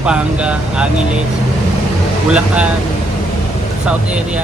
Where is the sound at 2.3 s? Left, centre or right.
Centre.